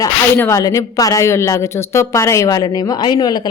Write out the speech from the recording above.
అయిన వాళ్ళని పరాయి వాళ్ళలాగా చూస్తావు, పరాయి వాళ్ళనేమో అయిన వాళ్ళకి.